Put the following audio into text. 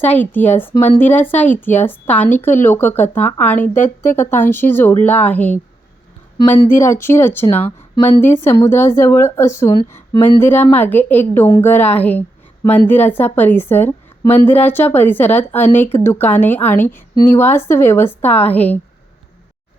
इतिहास. मंदिराचा इतिहास स्थानिक लोककथा आणि दैत्यकथांशी जोडला आहे. मंदिराची रचना. मंदिर समुद्राजवळ असून मंदिरामागे एक डोंगर आहे. मंदिराचा परिसर. मंदिराच्या परिसरात अनेक दुकाने आणि निवास व्यवस्था आहे.